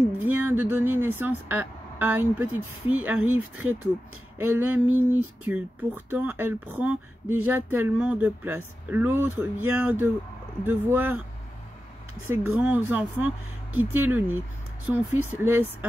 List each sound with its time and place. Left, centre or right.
0.2 s speech: centre
12.3 s speech: centre